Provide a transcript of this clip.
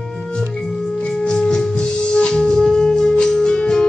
(no speech)